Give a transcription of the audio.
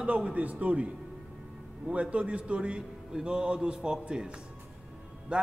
Up with a story. We were told this story, you know, all those folk tales.